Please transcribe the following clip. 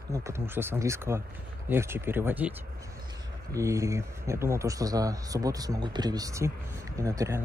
Ну, потому что с английского легче переводить. И я думал, то, что за субботу смогу перевести и нотариально.